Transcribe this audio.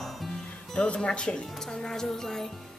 Those are my cheerleaders. So Nigel was like,